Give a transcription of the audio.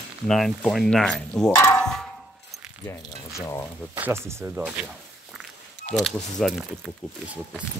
9.9, wow. Genijalno, John, kad si sve dobio? Da, to sam zadnji put pokupio sve to.